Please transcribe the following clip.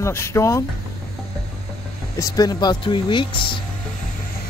Up strong. It's been about 3 weeks.